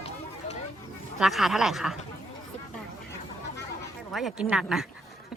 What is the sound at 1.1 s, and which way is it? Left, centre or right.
Speech, centre.